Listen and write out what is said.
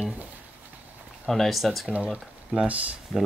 How nice that's gonna look. Plus the